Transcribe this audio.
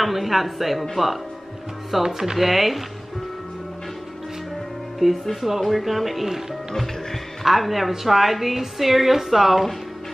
Family how to save a buck. So today, this is what we're gonna eat. Okay. I've never tried these cereals, so.